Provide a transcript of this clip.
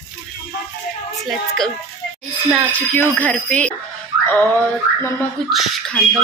Let's go. मैं आ चुकी हूँ घर पे और मम्मा कुछ खाना।